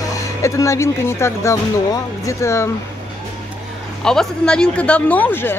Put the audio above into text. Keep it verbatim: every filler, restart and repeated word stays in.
Эта новинка не так давно, где-то... А у вас эта новинка давно уже?